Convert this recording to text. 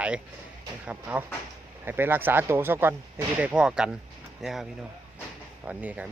นะครับเอา ให้ไปรักษาตัวซะก่อนให้จะได้พ่อกันนะครับพี่น้อง ตอนนี้ก็